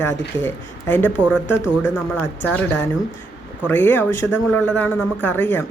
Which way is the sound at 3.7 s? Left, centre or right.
Centre.